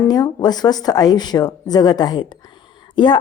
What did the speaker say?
व स्वस्थ आयुष्य जगत आहेत. या.